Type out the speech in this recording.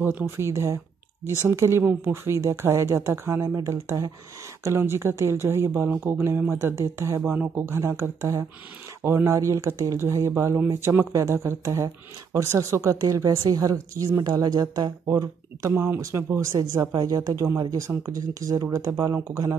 बहुत मुफीद है, जिस्म के लिए भी मुफीद है, खाया जाता है, खाने में डलता है। कलौंजी का तेल जो है ये बालों को उगने में मदद देता है, बालों को घना करता है। और नारियल का तेल जो है ये बालों में चमक पैदा करता है। और सरसों का तेल वैसे ही हर चीज़ में डाला जाता है और तमाम उसमें बहुत से अज्जा पाए जाते हैं जो हमारे जिस्म को जिनकी ज़रूरत है, बालों को घना।